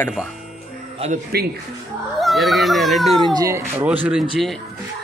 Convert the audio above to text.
காட்டுப்பா. அது பிங்க். ஏற்கனவே ரெட்டு இருந்துச்சு, ரோஸ் இருந்துச்சு.